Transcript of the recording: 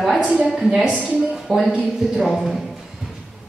Князькиной Ольги Петровны.